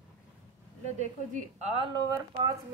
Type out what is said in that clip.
ले देखो जी, all over 5।